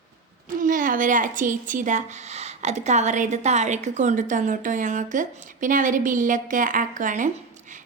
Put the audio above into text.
അങ്ങനെ അവർ ആ ചേച്ചി ഇതാ അത് കവർ ചെയ്ത് താഴേക്ക് കൊണ്ടു തന്നു കേട്ടോ ഞങ്ങൾക്ക്. പിന്നെ അവർ ബില്ലൊക്കെ ആക്കുകയാണ്.